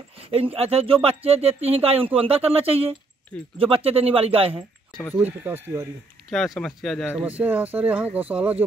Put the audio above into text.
अच्छा, जो बच्चे देती हैं गाय उनको अंदर करना चाहिए, जो बच्चे देने वाली गाय हैं। सूर्य प्रकाश तिवारी। क्या समस्या जा रही है? समस्या यहाँ सर, यहाँ गौशाला जो।